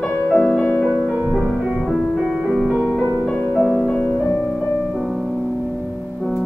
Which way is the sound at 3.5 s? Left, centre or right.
Centre.